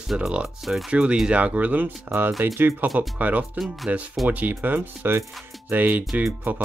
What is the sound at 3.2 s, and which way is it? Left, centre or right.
Speech, right.